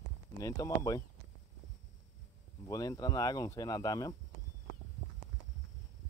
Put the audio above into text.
Nem tomar banho. Não vou nem entrar na água, não sei nadar mesmo.